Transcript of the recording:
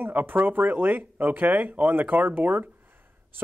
Appropriately, okay, on the cardboard.